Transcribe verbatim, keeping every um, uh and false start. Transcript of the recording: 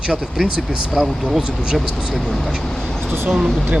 В принципі, справу до розгляду вже безпосередньо в Мукачево. Стосовно утримання.